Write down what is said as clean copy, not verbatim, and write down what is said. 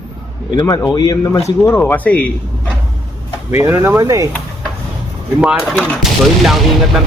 Yun naman, OEM naman siguro kasi may ano naman na eh. May marking. So yun lang, ingat lang.